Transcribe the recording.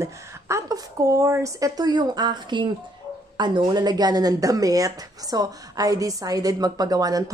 At of course, ito yung aking lalagyanan ng damit. So, I decided magpagawa ng